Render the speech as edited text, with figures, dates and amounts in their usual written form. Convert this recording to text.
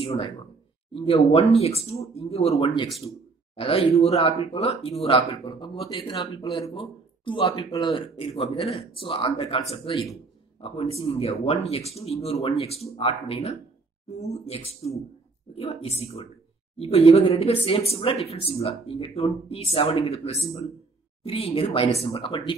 0 ஆயிடுவாங்க. இங்கே 1 x2, இங்கே ஒரு 1 x2. அதாவது இது ஒரு ஆப்பிள் பழம், இது ஒரு ஆப்பிள் பழம். அப்போ மொத்தம் எத்தனை ஆப்பிள் பழம் இருக்கும்? 2 ஆப்பிள் பழம் இருக்கும், அப்படி தானே? ஸோ அந்த கான்செப்ட் தான் இதுவும். அப்போ என்ன செய்யுங்க, இங்கே 1 x2, இங்கே ஒரு 1 x2 add பண்ணீங்கன்னா 2 x2, ஓகேவா, is equal to. இப்போ இவங்க ரெண்டு பேரும் சேம் சிம்பிளா டிஃப்ரெண்ட் சிம்பிளா? இங்கே 27ங்கிறது ப்ளஸ் சிம்பிள், 3ங்கிறது மைனஸ் சிம்பிள். அப்போ.